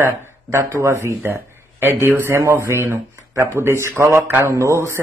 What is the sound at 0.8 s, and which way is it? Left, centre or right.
Speech, right.